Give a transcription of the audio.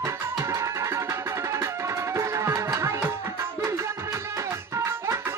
দেলোয়ার ভাই দুইজন মিলে।